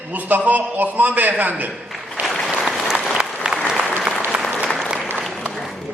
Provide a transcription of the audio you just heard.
Mustafa Osman Beyefendi.